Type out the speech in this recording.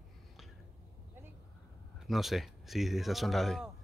No sé si esas son las de.